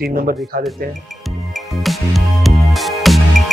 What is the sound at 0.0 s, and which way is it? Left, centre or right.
Speech, right.